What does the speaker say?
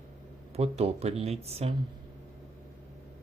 Потопельниця.